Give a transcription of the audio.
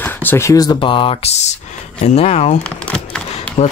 So here's the box, and now let's